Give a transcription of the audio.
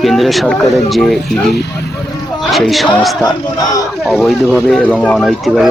কেন্দ্রীয় সরকারের যে ইডি, সেই সংস্থা অবৈধভাবে এবং অনৈতিকভাবে।